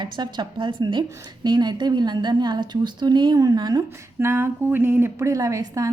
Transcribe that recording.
Hats off చెప్పాల్సిందే. నేనైతే వీళ్ళందరినీ అలా చూస్తూనే ఉన్నాను. నాకు నేను ఎప్పుడు ఇలా వేస్తాను.